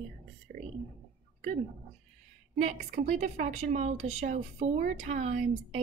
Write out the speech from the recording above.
3. Good. Next, complete the fraction model to show 4 times